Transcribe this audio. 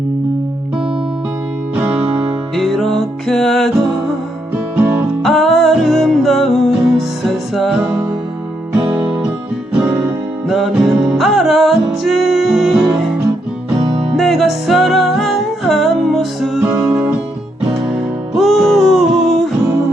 이렇게도 아름다운 세상, 나는 알았지 내가 사랑한 모습.